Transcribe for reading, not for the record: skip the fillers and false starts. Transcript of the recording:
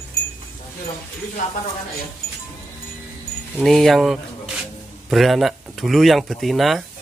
Ini yang beranak dulu yang betina.